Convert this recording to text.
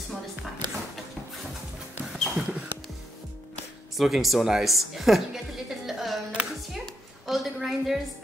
Smallest fines. It's looking so nice. Yes, you get a little notice here. All the grinders.